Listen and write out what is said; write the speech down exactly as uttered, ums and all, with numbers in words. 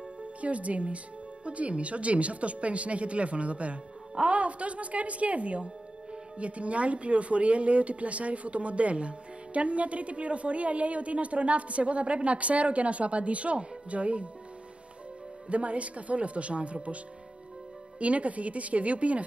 Ποιος Τζίμις; Ο Τζίμις, ο Τζίμις, αυτός που παίρνει συνέχεια τηλέφωνο εδώ πέρα. Α, αυτός μας κάνει σχέδιο. Γιατί μια άλλη πληροφορία λέει ότι πλασάρει φωτομοντέλα. Και αν μια τρίτη πληροφορία λέει ότι είναι αστροναύτης, εγώ θα πρέπει να ξέρω και να σου απαντήσω. Ζωή, δεν μ' αρέσει καθόλου αυτός ο άνθρωπος. Είναι καθηγητής σχεδίου, πήγαινε.